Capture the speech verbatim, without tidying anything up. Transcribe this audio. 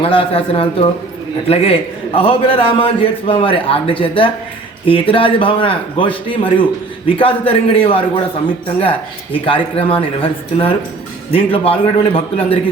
మంగళాశాసనాలతో, అట్లాగే అహోబిల రామాంజనేయ స్వామి వారి ఆజ్ఞ చేత ఈ యతిరాజ భవన గోష్ఠి మరియు వికాస తరంగిణి వారు కూడా సంయుక్తంగా ఈ కార్యక్రమాన్ని నిర్వహిస్తున్నారు. దీంట్లో పాల్గొన్నటువంటి భక్తులందరికీ.